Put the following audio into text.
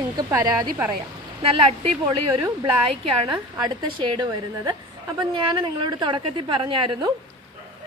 നിങ്ങൾക്ക് പരാതി പറയാം. നല്ല അടിപൊളി ഒരു ബ്ലാക്കാണ് അടുത്ത ഷെയ്ഡ് വരുന്നത്. അപ്പം ഞാൻ നിങ്ങളോട് തുടക്കത്തിൽ പറഞ്ഞായിരുന്നു.